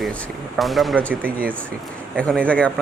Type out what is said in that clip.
গিয়েছি, রাউন্ড আমরা জিতে গিয়েছি। এখন এই জায়গায় আপনার।